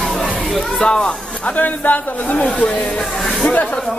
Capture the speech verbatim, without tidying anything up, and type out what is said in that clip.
Sawa. Hata wewe ni dancer lazima ukue. Piga shot.